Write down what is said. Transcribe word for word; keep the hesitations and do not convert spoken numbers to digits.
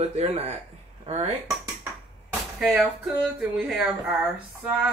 But they're not. All right. Half cooked, and we have our sausage.